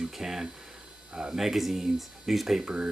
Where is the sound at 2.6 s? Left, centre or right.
Right.